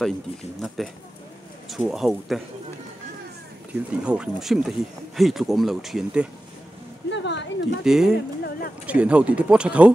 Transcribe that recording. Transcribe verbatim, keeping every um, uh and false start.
Ta in tih hlimna te chhuah ho te thil tih ho hrim hrim te hi hei tluk awm lo thian te tih te thian ho tih te pawh tha tho.